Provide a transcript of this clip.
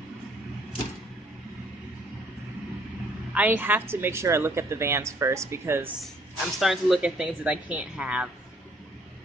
I have to make sure I look at the Vans first because I'm starting to look at things that I can't have.